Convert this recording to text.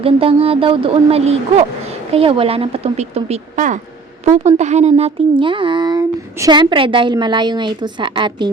Ganda nga daw doon maligo, kaya wala nang patumpik-tumpik pa. Pupuntahan na natin yan. Siyempre, dahil malayo nga ito sa ating